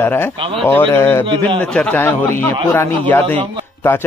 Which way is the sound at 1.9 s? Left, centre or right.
Left.